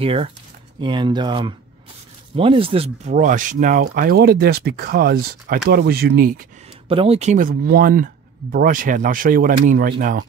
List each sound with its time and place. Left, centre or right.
0.0 s speech: right
6.9 s speech: right